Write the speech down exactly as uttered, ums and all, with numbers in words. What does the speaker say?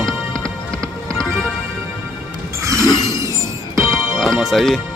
Vamos ahí.